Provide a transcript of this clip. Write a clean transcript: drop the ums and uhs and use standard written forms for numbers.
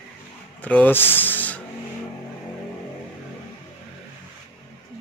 Terus.